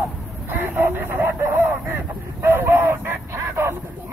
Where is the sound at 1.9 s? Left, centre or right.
Right.